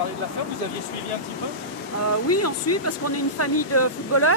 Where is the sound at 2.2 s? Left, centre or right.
Left.